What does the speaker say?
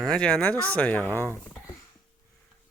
강아지 안아줬어요.